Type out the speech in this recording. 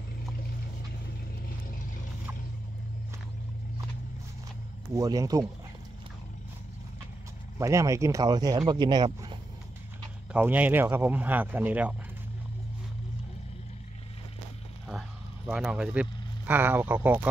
วัวเลี้ยงทุ่ง บัดยามให้กินข้าวแท้มันบ่กินนะครับ ข้าวใหญ่แล้วครับผม ฮากอันนี้แล้ว บ่าวน้องก็จะไปพาเอาเข้าคอก